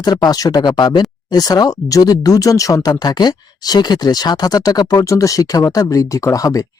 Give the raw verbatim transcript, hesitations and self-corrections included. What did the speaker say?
পাঁচশো টাকা পাবেন। এছাড়াও যদি দুজন সন্তান থাকে, সেক্ষেত্রে সাত হাজার টাকা পর্যন্ত শিক্ষা ভাতা বৃদ্ধি করা হবে।